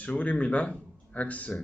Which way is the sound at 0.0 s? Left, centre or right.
Centre.